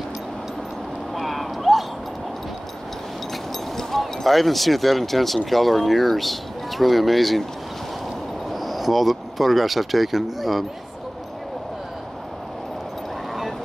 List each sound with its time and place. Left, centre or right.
1.1 s a sound: centre
3.7 s speech: centre
8.5 s speech: centre